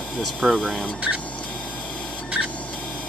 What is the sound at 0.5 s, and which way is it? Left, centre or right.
Speech, centre.